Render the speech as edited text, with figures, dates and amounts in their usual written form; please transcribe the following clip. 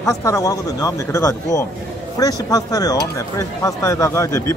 파스타라고 하거든요. 네, 그래가지고 fresh 파스타래요. 네, fresh 파스타에다가 이제.